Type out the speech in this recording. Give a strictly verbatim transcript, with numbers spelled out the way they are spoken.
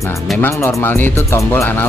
Nah, memang normalnya itu tombol analog.